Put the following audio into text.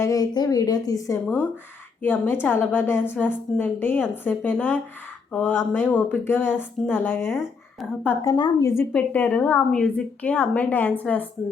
అయితే వీడియో తీసాము. ఈ అమ్మాయి చాలా బాగా డ్యాన్స్ వేస్తుందండి. ఎంతసేపు అయినా అమ్మాయి ఓపికగా వేస్తుంది. అలాగే పక్కన మ్యూజిక్ పెట్టారు. ఆ మ్యూజిక్కి అమ్మాయి డ్యాన్స్ వేస్తుంది.